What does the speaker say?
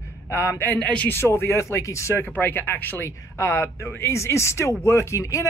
And as you saw, the earth leakage circuit breaker actually is still working in